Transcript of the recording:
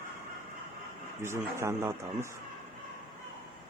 Bizim kendi hatamız.